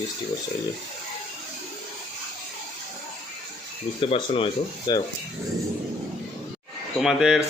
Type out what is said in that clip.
বৃষ্টি পড়ছে, এই যে বুঝতে পারছো না হয়তো, যাই হোক। তোমাদের।